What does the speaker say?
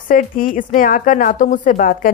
Upset थी। इसने आकर ना तो मुझसे बात करने।